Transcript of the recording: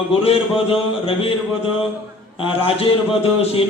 ಗುರು ಇರ್ಬೋದು, ರವಿ ಇರ್ಬೋದು, ರಾಜು ಇರ್ಬೋದು, ಶೀನು.